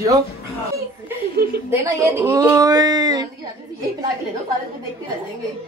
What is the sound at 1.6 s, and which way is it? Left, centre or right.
A man's voice, centre.